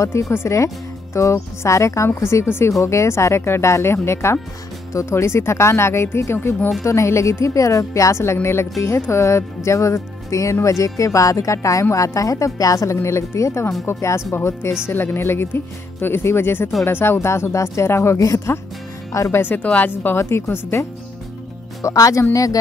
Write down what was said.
बहुत ही खुश रहे। तो सारे काम खुशी खुशी हो गए, सारे कर डाले हमने काम। तो थोड़ी सी थकान आ गई थी क्योंकि भूख तो नहीं लगी थी, पर प्यास लगने लगती है। तो जब 3 बजे के बाद का टाइम आता है तब प्यास लगने लगती है, तब हमको प्यास बहुत तेज़ से लगने लगी थी, तो इसी वजह से थोड़ा सा उदास उदास चेहरा हो गया था। और वैसे तो आज बहुत ही खुश थे। तो आज हमने।